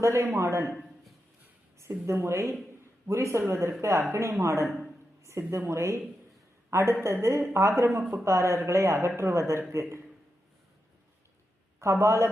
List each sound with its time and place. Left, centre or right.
0.0 s a man's voice: right
1.9 s speech: right
4.7 s a sound: centre
5.2 s a woman's voice: right
11.8 s speech: right